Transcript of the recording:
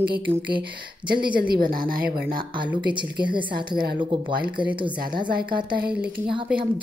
क्योंकि जल्दी जल्दी बनाना है, वरना आलू के छिलके के साथ अगर आलू को बॉईल करें तो ज़्यादा जायका आता है। लेकिन यहाँ पे हम